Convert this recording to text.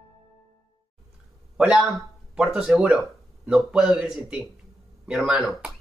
Hola, Puerto Seguro. No puedo vivir sin ti, mi hermano.